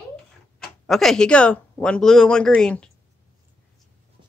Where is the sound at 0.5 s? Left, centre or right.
Centre.